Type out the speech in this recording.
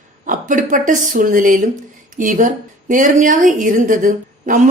அப்படிப்பட்ட சூழ்நிலையிலும் இவர் நேர்மையாக இருந்தது.